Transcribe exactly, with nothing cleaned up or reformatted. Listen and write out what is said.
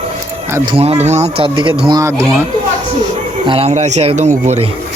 আর ধোঁয়া ধোঁয়া, চারদিকে ধোঁয়া আর ধোঁয়া, আর আমরা আছি একদম উপরে।